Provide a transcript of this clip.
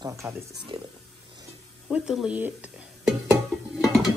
I'm gonna call this a skillet with the lid.